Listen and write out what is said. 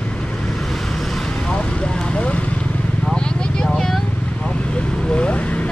Hột gà nướng, hột vịt lộn, hột vịt rửa.